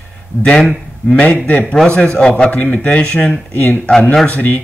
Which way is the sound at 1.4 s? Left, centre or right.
Left.